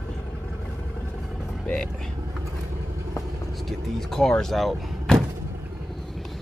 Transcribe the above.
Bet. Let's get these cars out.